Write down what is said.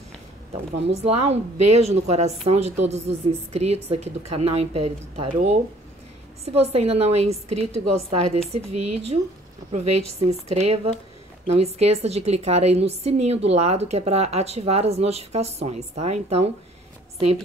Então vamos lá, um beijo no coração de todos os inscritos aqui do canal Império do Tarô. Se você ainda não é inscrito e gostar desse vídeo, aproveite e se inscreva. Não esqueça de clicar aí no sininho do lado, que é para ativar as notificações, tá? Então, sempre